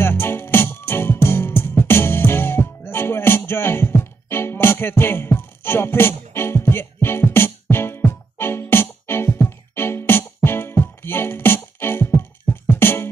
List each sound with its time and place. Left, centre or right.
0.0 s music: left